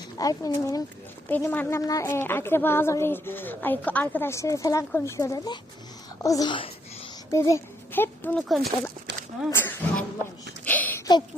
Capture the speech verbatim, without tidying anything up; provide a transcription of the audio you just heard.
Öğretmenim benim benim annemler e, akrabaları, ay- arkadaşları falan konuşuyor dedi. O zaman dedi hep bunu konuşuyorlar. Hep.